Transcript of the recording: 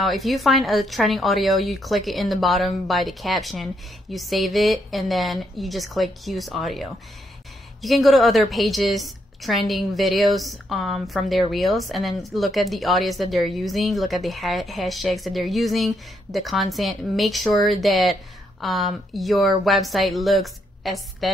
Now, if you find a trending audio, you click it in the bottom by the caption, you save it, and then you just click use audio. You can go to other pages, trending videos from their reels, and then look at the audios that they're using, look at the hashtags that they're using, the content. Make sure that your website looks aesthetic.